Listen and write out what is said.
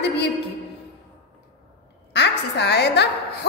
بيبكي. عكس سعادة.